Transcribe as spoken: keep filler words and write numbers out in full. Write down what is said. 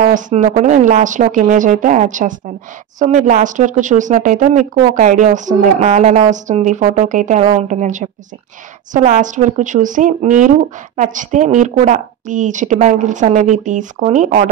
వస్తుందో కూడా నేను లాస్ట్లో ఒక ఇమేజ్ అయితే యాడ్ చేస్తాను. సో మీరు లాస్ట్ వరకు చూసినట్టయితే మీకు ఒక ఐడియా వస్తుంది, మాల ఎలా వస్తుంది, ఫోటోకి అయితే ఎలా ఉంటుంది అని చెప్పేసి. సో లాస్ట్ వరకు చూసి మీరు నచ్చితే మీరు కూడా ఈ చిట్టి బ్యాంగిల్స్ అనేవి తీసుకొని ఆర్డర్.